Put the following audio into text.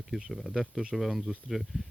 І живе. Дехто живе, он.